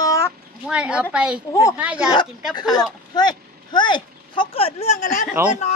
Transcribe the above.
อก ห้วยเอาไป โอ้โห หายากินกับข้าว เฮ้ย เฮ้ย เขาเกิดเรื่องกันแล้ว มึงจะนอ